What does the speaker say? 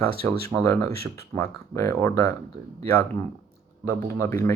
Çalışmalarına ışık tutmak ve orada yardımda bulunabilmek.